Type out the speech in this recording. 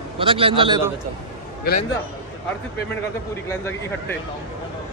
बता ग्लेंजा ले तो। ग्लेंजा अर्चित पेमेंट करते पूरी ग्लेंजा की इकट्ठे।